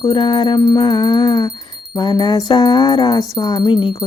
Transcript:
రారమ్మ, మనసారా స్వామిని.